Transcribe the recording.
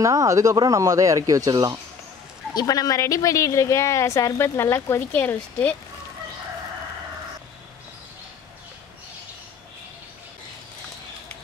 அதுக்கப்புறம் நம்ம அதை இறக்கி வச்சிடலாம். இப்போ நம்ம ரெடி பண்ணிட்டு இருக்க சர்பத் நல்லா கொதிக்க ஆரம்பிச்சிட்டு.